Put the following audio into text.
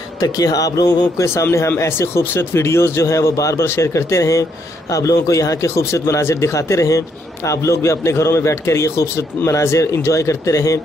ताकि आप लोगों के सामने हम ऐसे खूबसूरत वीडियोस जो हैं वो बार बार शेयर करते रहें, आप लोगों को यहाँ के खूबसूरत मनाजिर दिखाते रहें। आप लोग भी अपने घरों में बैठकर ये खूबसूरत मनाजिर इंजॉय करते रहें।